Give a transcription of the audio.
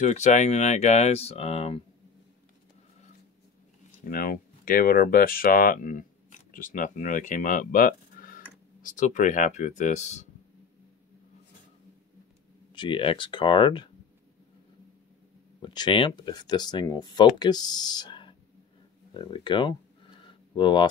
Too exciting tonight, guys. You know, gave it our best shot and just nothing really came up, but still pretty happy with this GX card. Machamp, if this thing will focus. There we go. A little off.